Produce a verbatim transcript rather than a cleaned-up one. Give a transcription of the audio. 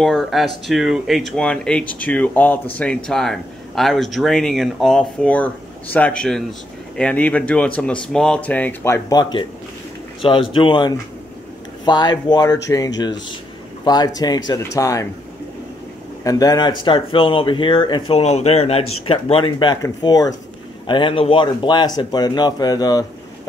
S two, H one, H two, all at the same time. I was draining in all four sections and even doing some of the small tanks by bucket. So I was doing five water changes, five tanks at a time. And then I'd start filling over here and filling over there, and I just kept running back and forth. I had the water blast it, but enough at a,